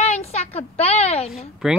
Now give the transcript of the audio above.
Burn, sucker, burn. Bring